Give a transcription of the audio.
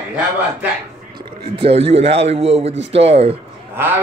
How about that? So you in Hollywood with the stars.